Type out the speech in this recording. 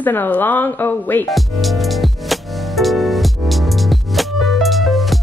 Been a long wait.